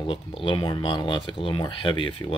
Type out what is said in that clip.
Look a little more monolithic, a little more heavy, if you will.